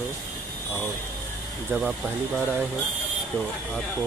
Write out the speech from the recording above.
और जब आप पहली बार आए हैं तो आपको।